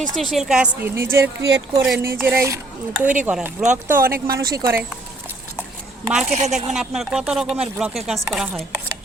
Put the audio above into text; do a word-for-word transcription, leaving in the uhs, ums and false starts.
সৃষ্টিশীল কাজ কি? নিজের ক্রিয়েট করে নিজেরাই তৈরি করা। ব্লক তো অনেক মানুষই করে, মার্কেটে দেখবেন আপনার কত রকমের ব্লকের কাজ করা হয়।